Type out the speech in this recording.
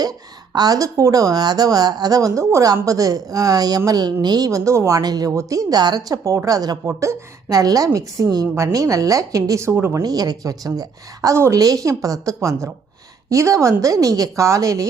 அது கூட அதை வந்து ஒரு 50 ml நெய் வந்து ஒரு வாணலியில் ஊற்றி இந்த அரைச்ச பவுட்ரு அதில் போட்டு நல்லா மிக்சிங் பண்ணி நல்லா கிண்டி சூடு பண்ணி இறக்கி வச்சுருங்க. அது ஒரு லேகியம் பதத்துக்கு வந்துடும். இதை வந்து நீங்கள் காலையிலையும்.